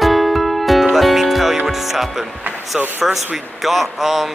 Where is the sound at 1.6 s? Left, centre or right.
Centre.